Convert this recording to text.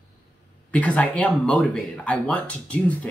Because I am motivated. I want to do things.